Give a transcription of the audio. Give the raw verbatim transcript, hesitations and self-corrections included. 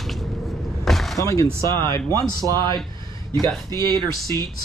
Coming inside, one slide, you got theater seats.